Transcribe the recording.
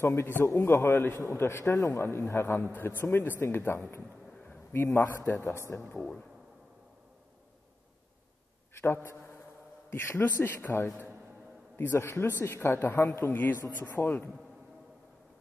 Man mit dieser ungeheuerlichen Unterstellung an ihn herantritt, zumindest den Gedanken. Wie macht er das denn wohl? Statt die Schlüssigkeit, dieser Schlüssigkeit der Handlung Jesu zu folgen.